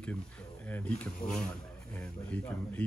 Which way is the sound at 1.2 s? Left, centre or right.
Centre.